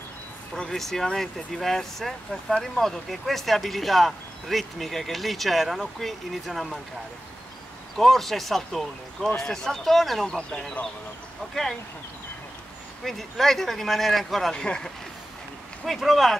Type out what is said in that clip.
Progressivamente diverse per fare in modo che queste abilità ritmiche che lì c'erano qui iniziano a mancare. Corsa e saltone, corsa e saltone non va bene. Ok? Quindi lei deve rimanere ancora lì. Qui provate.